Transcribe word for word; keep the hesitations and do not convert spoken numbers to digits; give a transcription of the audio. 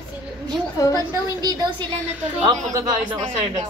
Pag daw hindi daw sila natuloy Ah, pagkakain ngayon, bukas na ako sir, lang daw.